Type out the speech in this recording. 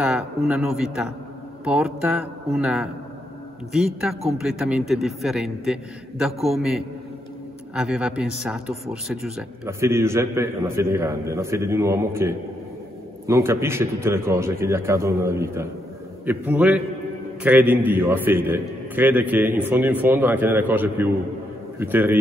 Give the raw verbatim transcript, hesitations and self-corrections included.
Una novità, porta una vita completamente differente da come aveva pensato forse Giuseppe. La fede di Giuseppe è una fede grande, è una fede di un uomo che non capisce tutte le cose che gli accadono nella vita, eppure crede in Dio, ha fede, crede che in fondo in fondo anche nelle cose più, più terribili,